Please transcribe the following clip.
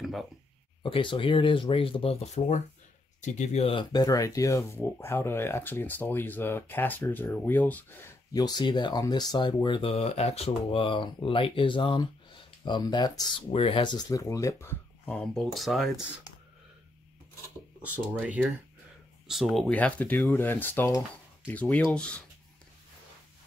About. Okay, so here it is raised above the floor. To give you a better idea of how to actually install these casters or wheels, you'll see that on this side where the actual light is on, that's where it has this little lip on both sides. So right here. So what we have to do to install these wheels,